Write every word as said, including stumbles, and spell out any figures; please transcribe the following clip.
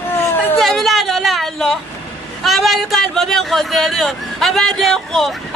Ṣèmi lánàá là ń lọ. Abáríkà ìbọn bẹ́ẹ̀ kò ṣe rí o. Abádé kò.